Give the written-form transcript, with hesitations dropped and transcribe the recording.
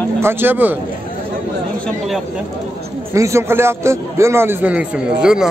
Qancha bu? 1000 so'm qilyapti. 1000 so'm qilyapti? Bermadingizmi 1000 so'mga? Zo'r.